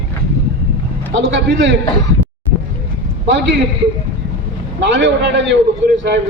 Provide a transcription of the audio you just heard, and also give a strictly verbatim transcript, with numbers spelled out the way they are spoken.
ತಾಲೂಕಾ ಬೀದರ್ ಇತ್ತು, ಬಾಲ್ಕಿ ಇತ್ತು. ನಾವೇ ಓಡಾಡಿದೆವು ಡುಕ್ಕುರಿ ಸಾಹೇಬ್.